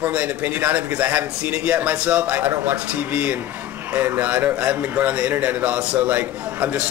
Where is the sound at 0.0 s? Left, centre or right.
Centre.